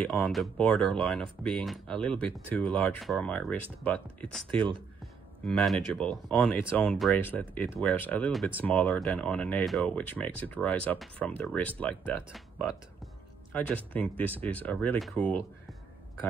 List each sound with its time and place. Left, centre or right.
0.0 s speech: centre
4.6 s speech: centre
5.4 s speech: centre